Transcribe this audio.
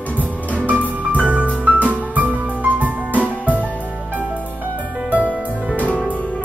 (no speech)